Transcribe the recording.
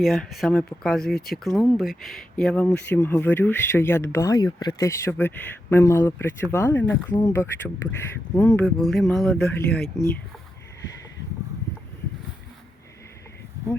Я саме показую ці клумби. Я вам усім говорю, що я дбаю про те, щоб ми мало працювали на клумбах, щоб клумби були малодоглядні.